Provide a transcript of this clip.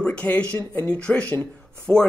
Lubrication and nutrition for